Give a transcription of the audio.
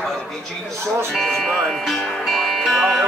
By the Bee Gees. The sausage is mine.